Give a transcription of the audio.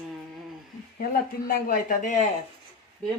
ಎಲ್ಲ ತಿಂದಂಗೂ ಆಯ್ತದೆ.